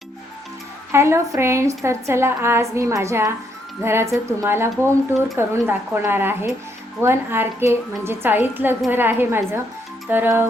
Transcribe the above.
Hello friends, तर चला आज मी माझ्या घराचं तुम्हाला होम टूर करून दाखवणार आहे. 1 RK म्हणजे चाळीतलं घर आहे माझं. तर.